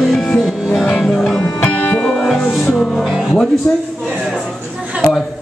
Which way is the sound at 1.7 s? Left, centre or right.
Left.